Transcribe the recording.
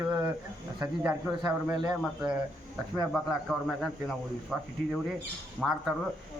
ಸತೀಶ್ ಜಾರಕಿಹೊಳಿ ಸಾಹೇಬ್ರ ಮೇಲೆ ಮತ್ತು ಲಕ್ಷ್ಮೀ ಹೆಬ್ಬಾಳ್ಕರ್ ಅಕ್ಕ ಅವ್ರ ಮ್ಯಾಗ ಅಂತ ನಾವು ವಿಶ್ವಾಸ ಇಟ್ಟಿದ್ದೇವೆ ರೀ, ಮಾಡ್ತಾರೆ.